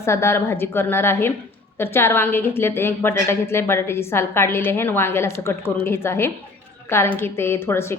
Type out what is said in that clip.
रसादार भाजी करणार आहे. तर 4 वांगे घेतलेत, एक बटाटा घेतला आहे, बटाट्याची साल काढलेली आहे आणि वांग्याला असं कट करून घ्यायचं आहे, कारण की ते थोडेसे.